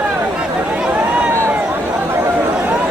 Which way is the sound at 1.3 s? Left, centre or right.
Right.